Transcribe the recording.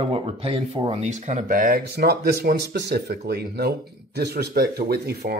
What we're paying for on these kind of bags. Not this one specifically. No disrespect to Whitney Farm.